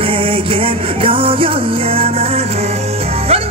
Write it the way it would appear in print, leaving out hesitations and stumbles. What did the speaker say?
내겐 너여야만 해.